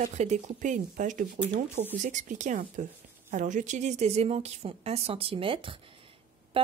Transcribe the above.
Après découper une page de brouillon pour vous expliquer un peu. Alors j'utilise des aimants qui font 1 cm.